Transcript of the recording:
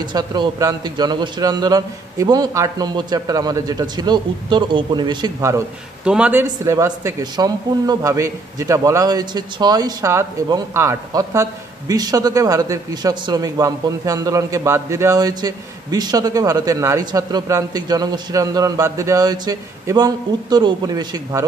ছাত্র ও প্রান্তিক জনগোষ্ঠীর আন্দোলন এবং 8 নম্বর চ্যাপ্টার আমাদের যেটা ছিল উত্তর ঔপনিবেশিক ভারত। তোমাদের সিলেবাস থেকে সম্পূর্ণভাবে যেটা বলা হয়েছে 6, 7 এবং 8, অর্থাৎ 20 শতকে ভারতের কৃষক শ্রমিক বামপন্থী আন্দোলনকে বাদ দিয়ে দেওয়া হয়েছে, 20 শতকে ভারতের নারী ছাত্র প্রান্তিক জনগোষ্ঠীর আন্দোলন বাদ দিয়ে দেওয়া হয়েছে এবং উত্তর ঔপনিবেশিক ভারত।